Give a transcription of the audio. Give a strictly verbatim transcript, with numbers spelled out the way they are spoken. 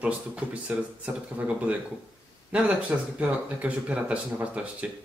Prostu kupić sobie zabytkowego budynku. Nawet jak przez jakiegoś upiera traci na wartości.